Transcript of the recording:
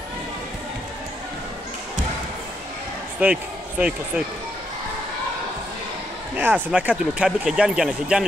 Стойка, стойка, стойка. Не, аса накатулу кабикъе гян-гян, гян.